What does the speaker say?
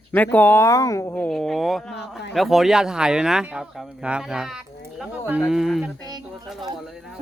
แม่กอง โอ้โห แล้วขออนุญาตถ่ายเลยนะ ครับครับ ครับครับ ตัวตลอดเลยนะ